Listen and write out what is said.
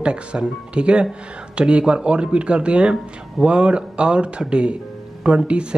Protection. ठीक है, चलिए एक बार और रिपीट करते हैं। World earth day 27।